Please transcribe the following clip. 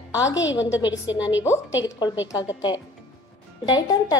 ಹಾಗೆ ಈ ಒಂದು ಮೆಡಿಸಿನ್ ನೀವು ತೆಗೆದುಕೊಳ್ಬೇಕಾಗತ್ತೆ. ಡೈಟರ್.